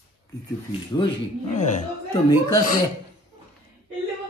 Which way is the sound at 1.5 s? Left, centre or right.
Left.